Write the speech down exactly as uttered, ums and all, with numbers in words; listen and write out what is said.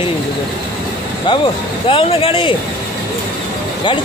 बाबु चलाउन गाडी गाडी।